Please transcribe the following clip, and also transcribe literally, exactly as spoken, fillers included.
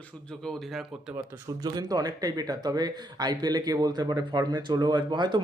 সূর্যকে অধিনায়ক করতে পারতো। সূর্য কিন্তু অনেকটাই বেটার, তবে আইপিএলে কে বলতে পারে ফর্মে চলেও আসবে হয়তো।